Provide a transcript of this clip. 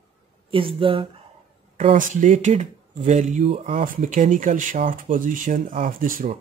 is the translated value of mechanical shaft position of this rotor.